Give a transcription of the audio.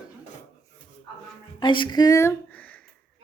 Aşkım.